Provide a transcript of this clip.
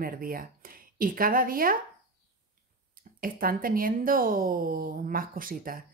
Día. Y cada día están teniendo más cositas.